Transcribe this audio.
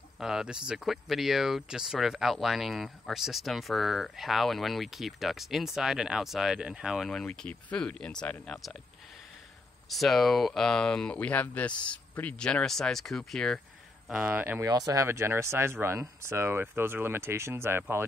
This is a quick video just sort of outlining our system for how and when we keep ducks inside and outside, and how and when we keep food inside and outside. So we have this pretty generous size coop here, and we also have a generous size run. So if those are limitations, I apologize.